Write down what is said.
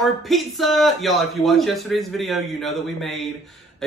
Our pizza! Y'all, if you watched yesterday's video, you know that we made a